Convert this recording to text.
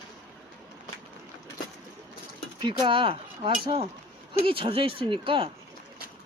비가 와서 흙이 젖어 있으니까.